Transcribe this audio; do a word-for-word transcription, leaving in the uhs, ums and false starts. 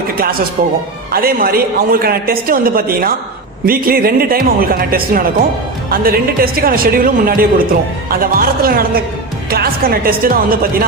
Classes போகும். அதே மாதிரி அவங்களுக்கான டெஸ்ட் வந்து பார்த்தீங்கன்னா வீக்லி ரெண்டு டைம் அவங்களுக்கான டெஸ்ட் நடக்கும். அந்த ரெண்டு டெஸ்ட்டுக்கான ஷெடியூலும் முன்னாடியே கொடுத்துரும். அந்த வாரத்தில் நடந்த கிளாஸ்க்கான டெஸ்ட்டு தான் வந்து பார்த்தீங்கன்னா.